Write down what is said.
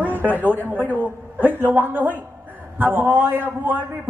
ไม่รู้เดี๋ยวผมไปดู เฮ้ย ระวังนะเฮ้ย อภอยอภวยพี่